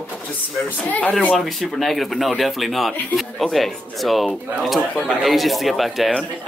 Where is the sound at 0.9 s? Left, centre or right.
Left.